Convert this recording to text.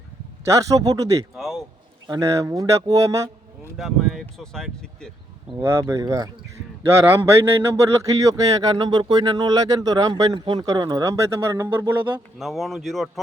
400 ફૂટ સુધી? હાવ. અને ઊંડા કૂવામાં? ઊંડામાં 160 70. વાહ ભાઈ વાહ. જો આ રામભાઈનો નંબર લખી લ્યો, કંઈક આ નંબર કોઈને ન લાગે ને તો રામભાઈને ફોન કરવાનો. રામભાઈ, તમારો નંબર બોલો તો. 990.